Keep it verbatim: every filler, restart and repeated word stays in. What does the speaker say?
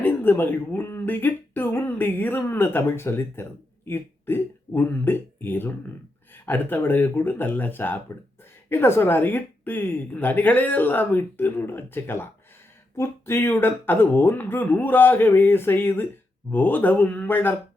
கனிந்து மகிழ் உண்டு இட்டு உண்டு இரும்னு தமிழ் சொல்லித்தருது. இட்டு உண்டு இரும். அடுத்தவனுக்கு கூட நல்லா சாப்பிடு. என்ன சொல்றாரு? இட்டு, இந்த அணிகளையெல்லாம் இட்டுன்னு வச்சுக்கலாம். புத்தியுடன் அது ஒன்று நூறாகவே செய்து போதவும் வளர்.